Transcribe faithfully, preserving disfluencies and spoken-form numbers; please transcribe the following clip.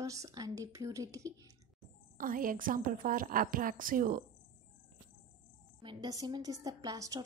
And the purity. Uh, example for abrasive. The cement is the plaster.